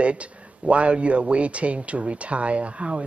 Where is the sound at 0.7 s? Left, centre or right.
Right.